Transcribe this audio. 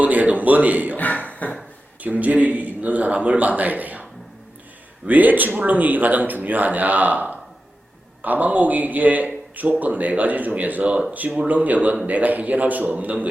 뭐니 해도 money예요. 경제력이 있는 사람을 만나야 돼요. 왜 지불 능력이 가장 중요하냐? 가망고객의 조건 네 가지 중에서 지불 능력은 내가 해결할 수 없는 거예요.